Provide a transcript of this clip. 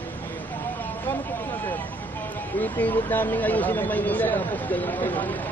Pinipilit namin ayusin ang Maynila tapos ganyan kayo.